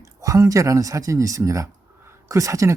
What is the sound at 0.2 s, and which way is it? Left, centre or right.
Speech, right.